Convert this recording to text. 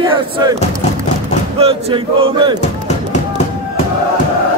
The team for me.